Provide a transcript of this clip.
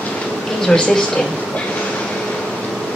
He's resisting.